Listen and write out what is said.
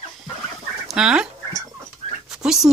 А? Вкуснее.